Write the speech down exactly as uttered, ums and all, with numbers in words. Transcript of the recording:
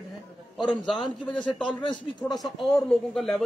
है और रमजान की वजह से टॉलरेंस भी थोड़ा सा और लोगों का लेवल।